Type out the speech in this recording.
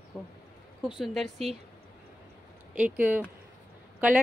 खूब सुंदर सी एक कलर।